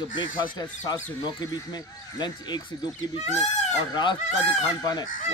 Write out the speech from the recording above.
जो ब्रेकफास्ट है 7 से 9 के बीच में, लंच 1 से 2 के बीच में, और रात का जो खान पान है।